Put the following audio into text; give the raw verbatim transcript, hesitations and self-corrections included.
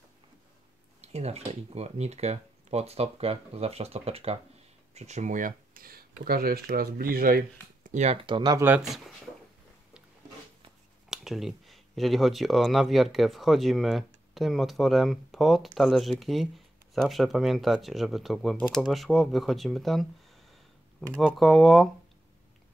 I zawsze igłę, nitkę pod stopkę, to zawsze stopeczka przytrzymuje. Pokażę jeszcze raz bliżej, jak to nawlec. Czyli jeżeli chodzi o nawijarkę, wchodzimy tym otworem pod talerzyki. Zawsze pamiętać, żeby to głęboko weszło. Wychodzimy ten wokoło.